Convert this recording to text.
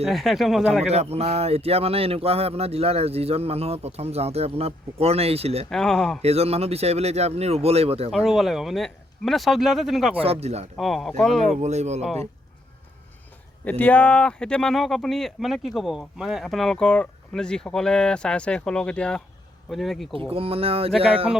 একদম মজা লাগে। প্ৰথমতে আপোনাৰ এতিয়া মানে এনেকুৱা হয়, আপোনাৰ ডিলাৰ যিজন মানুহৰ প্ৰথম যাওঁতে আপোনাৰ পোকৰ নেৰিছিলে, সেইজন মানুহ বিচাৰিবলৈ এতিয়া আপুনি ৰ'ব লাগিব তেওঁ। ৰ'ব লাগিব, মানে চব ডিলাৰতে তেনেকুৱা কৰে। চব ডিলাৰতে। অকল ৰ'ব লাগিব অলপ দেৰি। এতিয়া মানুহক আপুনি মানে কি ক'ব, মানে আপোনালোকৰ মানে যিসকলে চাই আছে সেইসকলক এতিয়া আপুনি মানে কি ক'ব? কি ক'ম মানে আৰু এতিয়া যে গাড়ীখন।